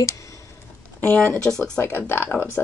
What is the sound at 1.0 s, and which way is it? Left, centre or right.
Speech, left.